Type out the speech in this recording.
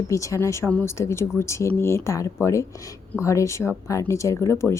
বিছানা সমস্ত কিছু গুছিয়ে নিয়ে তারপরে ঘরের সব ফার্নিচারগুলো পরিষ্কার।